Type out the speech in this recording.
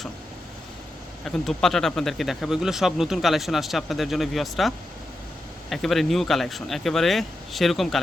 এখন দোপাট্টাটা আপনাদেরকে দেখাবো। এগুলো সব নতুন কালেকশন আসছে আপনাদের জন্য ভিউয়ার্সরা, একেবারে নিউ কালেকশন, একেবারে সেরকম কালেকশন।